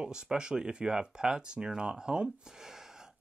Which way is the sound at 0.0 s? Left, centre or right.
Centre.